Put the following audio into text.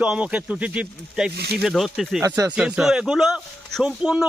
অমকের টুটি টিপে ধরতেছি। আচ্ছা, কিন্তু এগুলো সম্পূর্ণ।